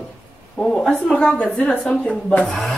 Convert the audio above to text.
Oh, asi makagadzira something kubasa?